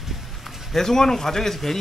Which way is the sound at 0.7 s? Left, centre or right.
Centre.